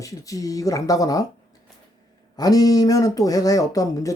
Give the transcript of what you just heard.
실직을 한다거나 아니면은 또 회사에 어떠한 문제.